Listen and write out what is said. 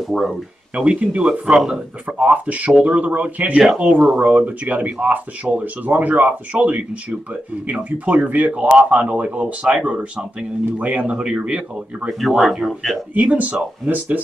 Road. Now we can do it from off the shoulder of the road. Can't shoot over a road, but you got to be off the shoulder. So as long as you're off the shoulder, you can shoot. But you know, if you pull your vehicle off onto like a little side road or something, and then you lay on the hood of your vehicle, you're breaking the law. Yeah. Even so, and this